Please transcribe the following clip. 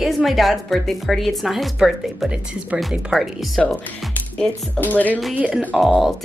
Is my dad's birthday party. It's not his birthday, but it's his birthday party. So it's literally an all